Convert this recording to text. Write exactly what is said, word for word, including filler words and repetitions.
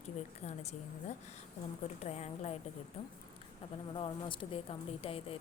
വെക്കുകയാണ് ചെയ്യുന്നത്. അപ്പോൾ നമുക്കൊരു ട്രയാങ്കിളായിട്ട് കിട്ടും. അപ്പോൾ നമ്മുടെ ഓൾമോസ്റ്റ് ഇതേ കംപ്ലീറ്റ് ആയി.